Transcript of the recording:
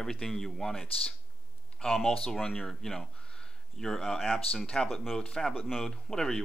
Everything you want it. Also run your, you know, your apps in tablet mode, phablet mode, whatever you